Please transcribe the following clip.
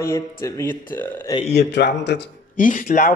Wird ihr gewendet. Ich laufe.